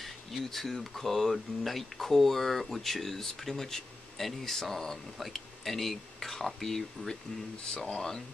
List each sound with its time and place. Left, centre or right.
0.0 s speech: centre
7.6 s speech: centre